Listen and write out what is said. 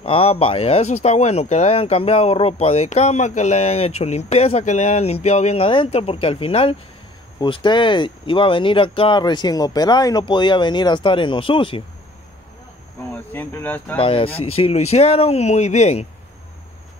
Ah, vaya, eso está bueno, que le hayan cambiado ropa de cama, que le hayan hecho limpieza, que le hayan limpiado bien adentro, porque al final usted iba a venir acá recién operada y no podía venir a estar en lo sucio. Como siempre lo ha estado. Vaya, si lo hicieron, muy bien.